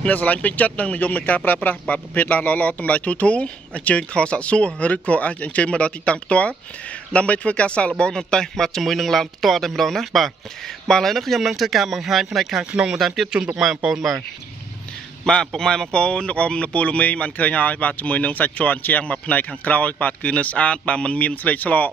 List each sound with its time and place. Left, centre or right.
0.0 s speech: left
8.0 s speech: centre
13.0 s speech: centre
15.2 s speech: centre; by 21.9 s left